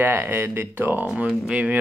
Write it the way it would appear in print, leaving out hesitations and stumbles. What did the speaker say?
E ho detto mi